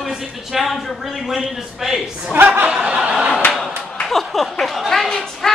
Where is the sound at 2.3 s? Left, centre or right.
Right.